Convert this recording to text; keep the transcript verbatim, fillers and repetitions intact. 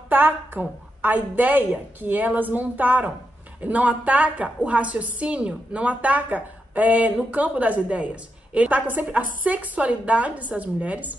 Atacam a ideia que elas montaram. Não ataca o raciocínio, não ataca é, no campo das ideias. Ele ataca sempre a sexualidade dessas mulheres.